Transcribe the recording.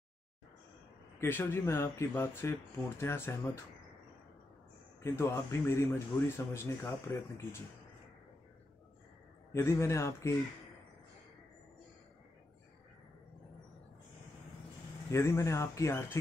केशव जी, मैं आपकी बात से पूर्णतया सहमत हूँ, किंतु आप भी मेरी मजबूरी समझने का प्रयत्न कीजिए। यदि मैंने आपकी आर्थिक।